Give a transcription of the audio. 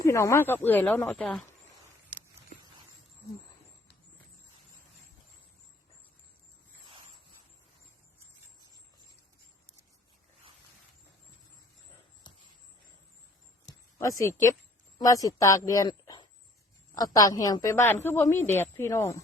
พี่น้องมากับเอื่อยแล้วเนาะจ้า ว่าสิเก็บว่าสิตากแดด เอาตากแห้งไปบ้านคือบ่มีแดดพี่น้อง